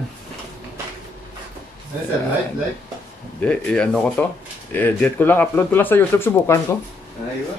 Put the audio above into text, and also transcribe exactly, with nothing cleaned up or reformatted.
Ano sir, live, live? Hindi, eh, ano ko to? I-edit ko lang, upload ko lang sa YouTube, subukan ko. Aywa.